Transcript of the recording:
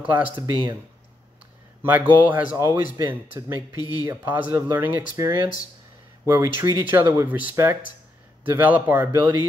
Class to be in. My goal has always been to make PE a positive learning experience where we treat each other with respect, develop our abilities.